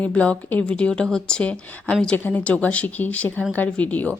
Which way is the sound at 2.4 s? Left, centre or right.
Left.